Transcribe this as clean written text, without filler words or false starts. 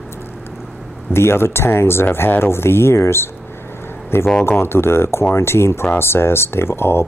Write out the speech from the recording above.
The other Tangs that I've had over the years, they've all gone through the quarantine process. They've all